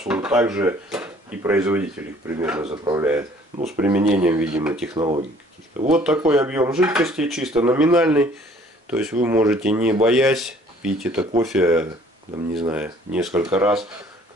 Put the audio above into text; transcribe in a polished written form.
Также и производитель их примерно заправляет. Ну, с применением, видимо, технологий каких-то. Вот такой объем жидкости, чисто номинальный. То есть вы можете, не боясь, пить это кофе, там, не знаю, несколько раз.